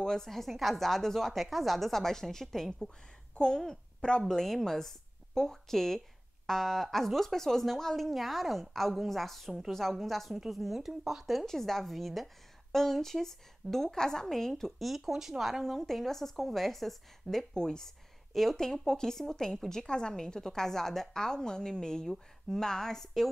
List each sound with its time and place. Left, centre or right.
0.0 s a woman's voice: centre
4.2 s a woman's voice: centre